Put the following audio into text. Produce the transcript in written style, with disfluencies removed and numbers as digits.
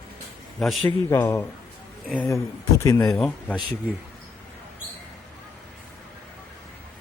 야시기가 여기 붙어 있네요. 야시기.